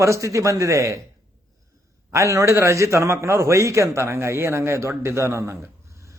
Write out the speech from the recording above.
ಪರಿಸ್ಥಿತಿ ಬಂದಿದೆ. ಅಲ್ಲಿ ನೋಡಿದ್ರೆ ಅಜಿತ್ ಹನುಮಕ್ಕನವ್ರು ಹೊಯ್ಕೆ ಅಂತ ನಂಗೆ ಏನಂಗ ದೊಡ್ಡ ಇದು ನಂಗೆ.